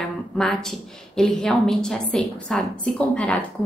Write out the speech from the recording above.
Mate, ele realmente é seco, sabe? Se comparado com